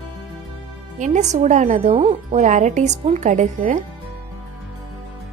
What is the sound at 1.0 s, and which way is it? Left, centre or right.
A woman's voice, right.